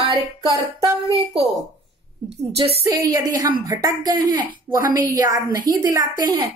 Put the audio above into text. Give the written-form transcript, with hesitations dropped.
हमारे कर्तव्य को, जिससे यदि हम भटक गए हैं वो हमें याद नहीं दिलाते हैं।